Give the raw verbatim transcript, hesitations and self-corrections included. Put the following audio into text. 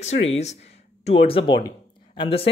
X-rays towards the body, and the